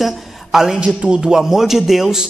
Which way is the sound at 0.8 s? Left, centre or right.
Right.